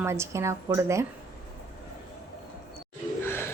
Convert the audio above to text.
ಮಜ್ಜಿಗೆನ ಕುಡಿದೆ.